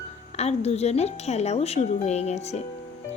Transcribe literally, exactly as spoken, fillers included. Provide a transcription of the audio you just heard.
আর দুজনের খেলাও শুরু হয়ে গেছে।